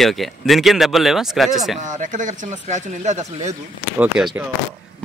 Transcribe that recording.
Okay, దీనికి ఏం దెబ్బలు లేవా? స్క్రాచెస్? రెక్క దగ్గర చిన్న స్క్రాచ్ ఉంది, అది అసలు లేదు. Okay okay.